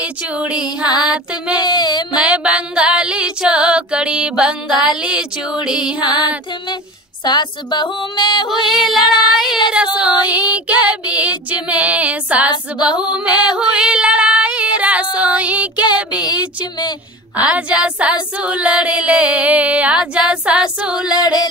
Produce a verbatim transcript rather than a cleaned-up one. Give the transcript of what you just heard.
चूड़ी हाथ में, मैं बंगाली छोकरी बंगाली चूड़ी हाथ में। सास बहू में हुई लड़ाई रसोई के बीच में, सास बहू में हुई लड़ाई रसोई के बीच में। आजा सासू लड़ ले, आजा सासू लड़।